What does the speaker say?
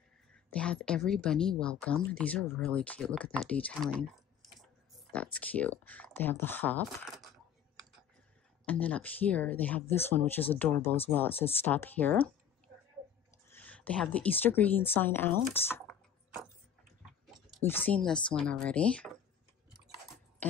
They have Every Bunny Welcome. These are really cute. Look at that detailing. That's cute. They have the hop. And then up here, they have this one, which is adorable as well. It says stop here. They have the Easter greeting sign out. We've seen this one already.